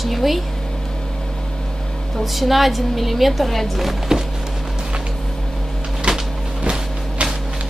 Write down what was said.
Толщина 1 миллиметр и 1.